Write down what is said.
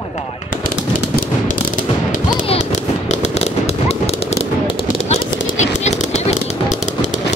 My God. Oh yeah. Last year they canceled everything.